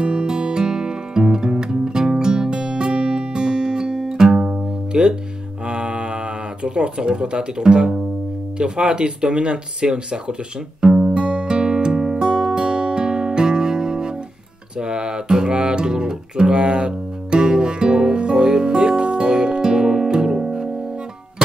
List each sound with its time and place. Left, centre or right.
0.0 s music: right
5.7 s a sound: right
8.5 s speech: right
10.8 s music: centre